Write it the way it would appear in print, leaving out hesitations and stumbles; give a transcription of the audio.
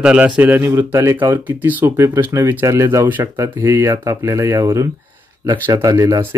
आला असेल आणि वृत्तालेखावर किती सोपे प्रश्न विचारले जाऊ शकतात हे यात आपल्याला यावरून लक्षात आलेलं असेल.